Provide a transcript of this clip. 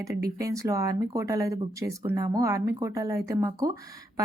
అయితే డిఫెన్స్లో ఆర్మీ కోటాలో అయితే బుక్ చేసుకున్నాము. ఆర్మీ కోటాలో అయితే మాకు